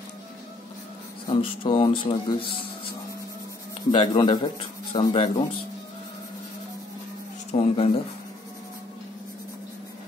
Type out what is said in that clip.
Some stones like this, background effect, some backgrounds, stone kind of.